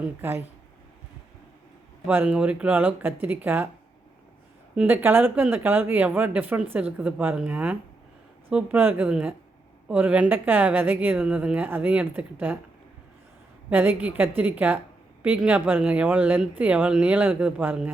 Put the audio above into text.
காய் பாருங்கள், 1 கிலோ அளவுக்கு கத்திரிக்காய். இந்த கலருக்கும் இந்த கலருக்கும் எவ்வளோ டிஃப்ரென்ஸ் இருக்குது பாருங்கள். சூப்பராக இருக்குதுங்க. ஒரு வெண்டைக்காய் விதைக்கி இருந்ததுங்க, அதையும் எடுத்துக்கிட்டேன். விதைக்கி கத்திரிக்காய், பீக்கங்காய் பாருங்கள், எவ்வளோ லென்த்து எவ்வளோ நீளம் இருக்குது பாருங்கள்.